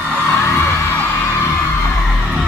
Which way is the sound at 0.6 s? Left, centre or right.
Left.